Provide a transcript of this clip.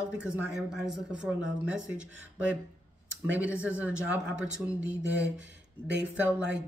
Because not everybody's looking for a love message, but maybe this is a job opportunity that they felt like.